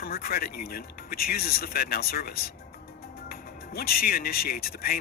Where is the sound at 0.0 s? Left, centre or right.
Left.